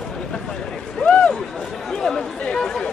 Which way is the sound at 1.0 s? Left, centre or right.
Left.